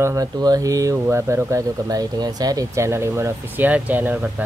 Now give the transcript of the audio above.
Warahmatullahi wabarakatuh. Kembali dengan saya di channel Imun Official, channel.